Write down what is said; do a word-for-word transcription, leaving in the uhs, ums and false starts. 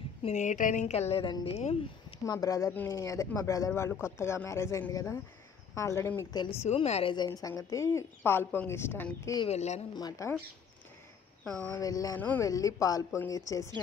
నేను ఏ ట్రైనింగ్కి వెళ్ళలేదండి. మా బ్రదర్ని, అదే మా బ్రదర్ వాళ్ళు కొత్తగా మ్యారేజ్ అయింది కదా, ఆల్రెడీ మీకు తెలుసు మ్యారేజ్ అయిన సంగతి. పాలు పొంగిచ్చడానికి వెళ్ళాను అనమాట. వెళ్ళాను, వెళ్ళి పాలు పొంగిచ్చేసి.